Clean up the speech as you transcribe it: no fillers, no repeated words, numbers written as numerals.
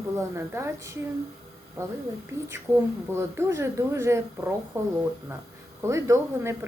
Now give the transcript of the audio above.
Була на дачі, палила пічку, було дуже-дуже прохолодно. Коли довго не